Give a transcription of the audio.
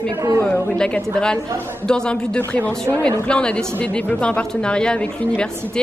Méco, rue de la Cathédrale, dans un but de prévention. Et donc là, on a décidé de développer un partenariat avec l'université.